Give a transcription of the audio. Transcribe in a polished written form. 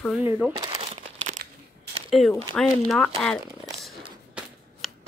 Per noodle. Ew, I am not adding this.